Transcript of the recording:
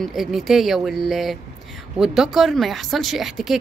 النتايه والذكر ما يحصلش احتكاك.